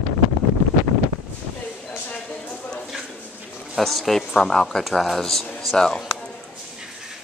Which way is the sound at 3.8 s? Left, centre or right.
Centre.